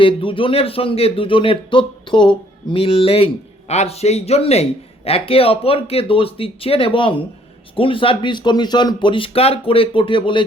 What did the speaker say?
দুজনের সঙ্গে দুজনের তথ্য মিল নেই, আর সেই জন্যেই একে অপরকে দোষ দিচ্ছেন। এবং school service commission পরিষ্কার করে কোর্টে বলে।